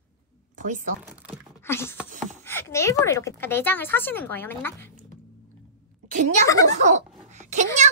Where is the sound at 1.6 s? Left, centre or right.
Centre.